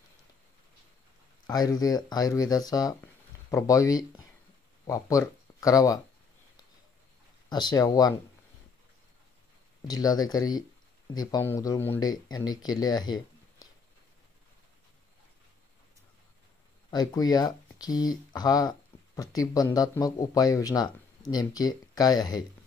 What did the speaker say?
आयुर्वेदाचा प्रभावी वापर करावा असे आवाहन जिल्हाधिकारी दीपा मुधोळ मुंडे यांनी केले आहे. ऐकूया की हा प्रतिबंधात्मक उपाययोजना नेमके काय आहे.